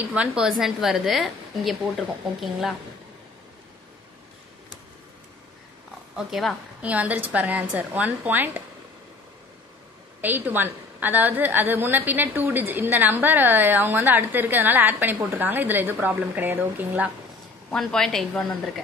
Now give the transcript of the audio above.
1% வருது, இங்கே போட்டிருக்கோம். ஓகேங்களா? ஓகேவா? இங்கே வந்துருச்சு பாருங்கள் ஆன்சர் 1.81. அதாவது அது முன்ன பின்ன 2 டிஜிட் இந்த நம்பர் அவங்க வந்து அடுத்து இருக்கிறதுனால ஆட் பண்ணி போட்டிருக்காங்க. இதில் எதுவும் ப்ராப்ளம் கிடையாது. ஓகேங்களா? 1.81 வந்திருக்கு.